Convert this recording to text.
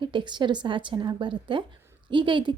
Texture ಸಹ ಚೆನ್ನಾಗಿ ಬರುತ್ತೆ. ಈಗ ಇದಕ್ಕೆ.